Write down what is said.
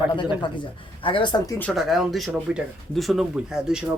দেখেন পাকিজা। আগে বেচতাম 300 টাকা, এখন 290 টাকা। 290। হ্যাঁ, 290।